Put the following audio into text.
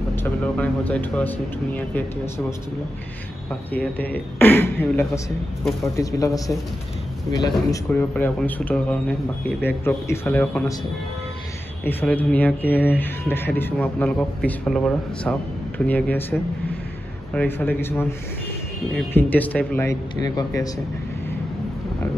বাচ্ছাবিলাকৰ কাৰণে সজাই থোৱা আছে ধুনীয়াকৈ। ইয়াতে আছে বস্তুবিলাক। বাকী ইয়াতে সেইবিলাক আছে, প্ৰপাৰ্টিজবিলাক আছে, এইবিলাক ইউজ কৰিব পাৰে আপুনি শ্বুটৰ কাৰণে। বাকী বেকড্ৰপ ইফালে এখন আছে। এইফালে ধুনীয়াকৈ দেখাই দিছোঁ মই আপোনালোকক পিছফালৰ পৰা, চাওক ধুনীয়াকৈ আছে। আৰু এইফালে কিছুমান vintage type light এনেকুৱাকৈ আছে। আৰু।